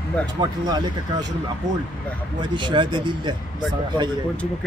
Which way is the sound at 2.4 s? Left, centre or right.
Centre.